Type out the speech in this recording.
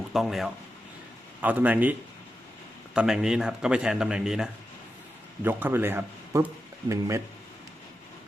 กต้องแล้ว เอาตำแหน่งนี้ ตำแหน่งนี้นะครับ ก็ไปแทนตำแหน่งนี้นะ ยกเข้าไปเลยครับปุ๊บ1เม็ด